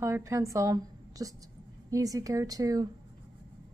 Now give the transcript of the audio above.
Colored pencil, just easy go-to.